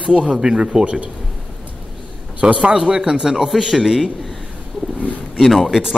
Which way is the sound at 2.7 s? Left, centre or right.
Right.